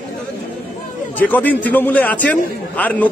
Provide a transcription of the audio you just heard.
যে কদিন তৃণমূলে আছেন আর।